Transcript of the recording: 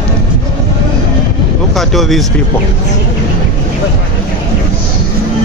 Look at all these people.